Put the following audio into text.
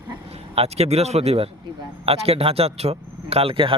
আজকে বৃহস্পতিবার, আজকে ঢাঁচাচ্ছ, কালকে।